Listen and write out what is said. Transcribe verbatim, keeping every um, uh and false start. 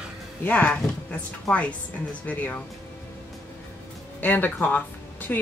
Yeah, that's twice in this video. And a cough. Two.